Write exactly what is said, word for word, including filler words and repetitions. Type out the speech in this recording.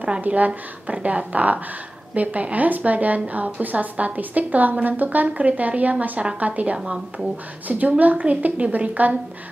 Peradilan Perdata. B P S, Badan uh, Pusat Statistik, telah menentukan kriteria masyarakat tidak mampu. Sejumlah kritik diberikan.